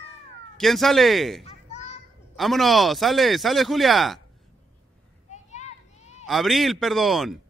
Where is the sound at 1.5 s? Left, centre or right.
Centre.